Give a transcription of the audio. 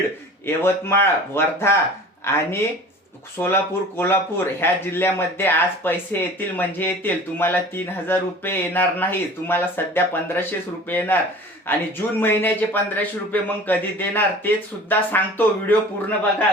यवतमाळ, वर्धा आणि सोलापूर, कोल्हापूर ह्या जिल्ह्यामध्ये आज पैसे येतील म्हणजे येतील. तुम्हाला 3000 रुपये येणार नाही, तुम्हाला सध्या 1500 रुपये येणार. आणि जून महिन्याचे 1500 रुपये मग कधी देणार तेच सुद्धा सांगतो, व्हिडिओ पूर्ण बघा.